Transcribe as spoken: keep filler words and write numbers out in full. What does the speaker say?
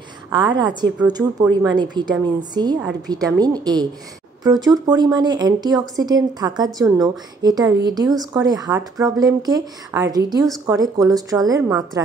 আর আছে প্রচুর পরিমাণে vitamin C R vitamin A. প্রচুর পরিমাণে অ্যান্টিঅক্সিডেন্ট থাকার জন্য এটা রিডিউস করে হার্ট প্রবলেমকে আর রিডিউস করে কোলেস্ট্রলের মাত্রা।